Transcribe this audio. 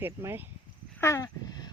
สร็จไหม ฮ่า